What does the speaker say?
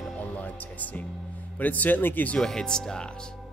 Online testing, but it certainly gives you a head start.